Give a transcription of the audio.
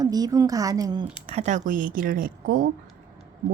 미분 가능하다고 얘기를 했고.